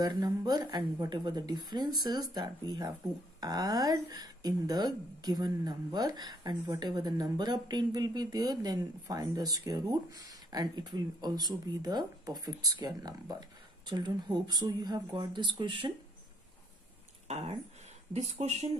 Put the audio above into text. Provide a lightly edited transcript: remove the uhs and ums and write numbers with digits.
Number, and whatever the difference is that we have to add in the given number, and whatever the number obtained will be there, then find the square root, and it will also be the perfect square number. Children, hope so you have got this question. And this question